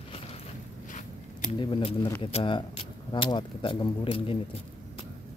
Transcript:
Ini benar-benar kita rawat, kita gemburin gini tuh.